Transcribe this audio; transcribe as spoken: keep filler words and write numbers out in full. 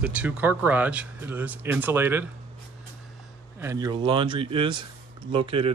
The two-car garage, it is insulated, and your laundry is located.